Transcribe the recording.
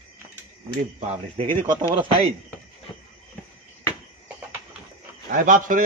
ওরে বাপরে, দেখেছি কত বড় সাইজ। আরে বাপ সরে।